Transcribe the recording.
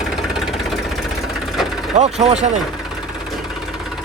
হোক, সমস্যা নেই।